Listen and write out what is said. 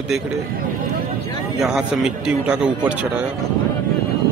देख रहे यहाँ से मिट्टी उठा के ऊपर चढ़ाया।